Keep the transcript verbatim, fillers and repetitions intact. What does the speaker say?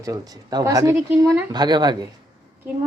চলছে, তাও ভাগে কসমেটিক কিনবো না? ভাগে ভাগে। কিনবো।